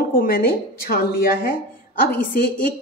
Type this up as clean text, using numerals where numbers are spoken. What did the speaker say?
को मैंने छान लिया है। अब इसे एक